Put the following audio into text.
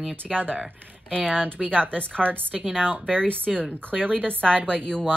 You together. And we got this card sticking out very soon. Clearly decide what you want.